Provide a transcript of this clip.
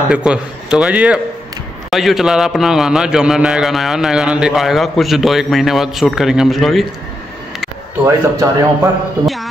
देखो तो भाई ये भाई जो चला रहा अपना गाना, जो हमारा नया गाना आया, नया गाना आएगा कुछ 2-1 महीने बाद शूट करेंगे हम इसको भी। तो भाई सब जा रहे हैं ऊपर। तो।